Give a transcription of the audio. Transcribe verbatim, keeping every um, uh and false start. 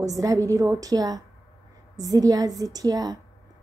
Ozirabirira otya? Zirya zitya?